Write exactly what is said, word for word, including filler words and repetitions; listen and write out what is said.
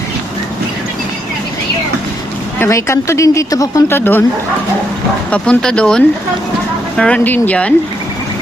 Eh, may kanto din dito papunta doon. Papunta doon. Meron din dyan.